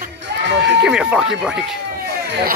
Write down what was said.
Give me a fucking break.